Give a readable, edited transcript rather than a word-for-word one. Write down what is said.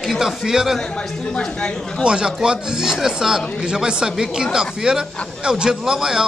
Quinta-feira, pô, já acorda desestressado, porque já vai saber que quinta-feira é o dia do Lavaial.